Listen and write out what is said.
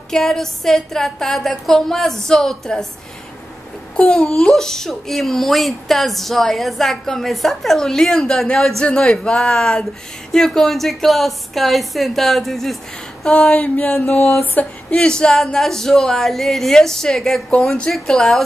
Quero ser tratada como as outras, com luxo e muitas joias, a começar pelo lindo anel de noivado. E o Conde Klaus cai sentado e diz: ai, minha nossa. E já na joalheria chega Conde Klaus.